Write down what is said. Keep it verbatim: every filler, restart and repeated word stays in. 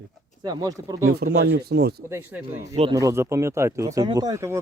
Все, можете продовжити далі. Неформальній обстановці. Куди йшли, то йдіть далі. От, народ, запам'ятайте, оце двох. Запам'ятайте, от.